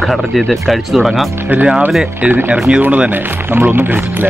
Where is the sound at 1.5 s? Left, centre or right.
Right.